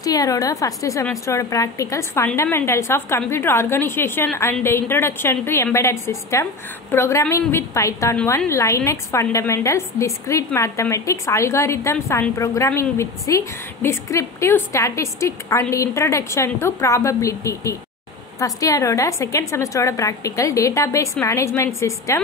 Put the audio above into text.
இயரோட first செமஸ்டரோட practicals fundamentals of computer organisation and introduction to embedded system, programming with Python 1, Linux fundamentals, discrete mathematics, algorithms and programming with C, descriptive statistic and introduction to probability. First இயரோட second செமஸ்டரோட practical database management system.